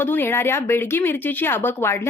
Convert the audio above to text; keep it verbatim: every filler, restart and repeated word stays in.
मधून येणाऱ्या बेडगी मिरचीची आवक वाढल्या.